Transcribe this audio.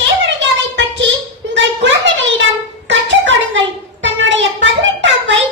தேவரையாவை பற்றி உங்கள் குழந்தைகளிடம் கற்றுக் கொடுங்கள். தன்னுடைய 18ஆம்.